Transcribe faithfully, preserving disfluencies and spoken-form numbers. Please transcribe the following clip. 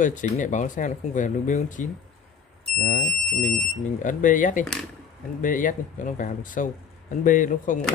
Chỉnh lại bảo sao nó không về được bê bốn chín. Đấy, mình mình ấn bê ét đi, ấn bê ét đi cho nó vào được sâu. Ấn B nó không.